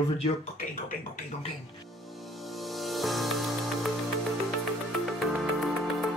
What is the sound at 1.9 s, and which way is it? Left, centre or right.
Music, centre.